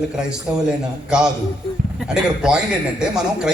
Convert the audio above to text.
క్రైస్తవులేనా? కాదు. అంటే ఇక్కడ పాయింట్ ఏంటంటే మనం.